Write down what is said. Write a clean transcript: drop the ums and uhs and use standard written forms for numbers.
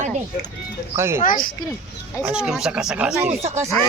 काय घ्यायचं? Ice cream. Ice cream सकाळ सकाळ असते. सकाळ.